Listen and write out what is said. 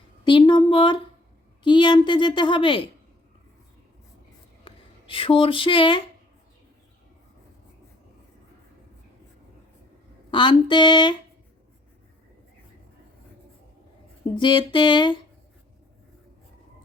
3 নম্বর, কি আনতে যেতে হবে? সর্ষে আনতে যেতে।